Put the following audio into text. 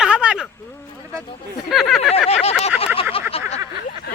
હવાનો.